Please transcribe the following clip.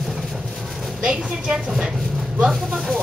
Ladies and gentlemen, welcome aboard.